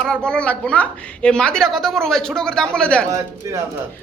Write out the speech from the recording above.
আর বলো লাগবো না। এই মাদিরা কত বড় ভাই? ছোট করে দাম বলে দেন। ভাই 3000।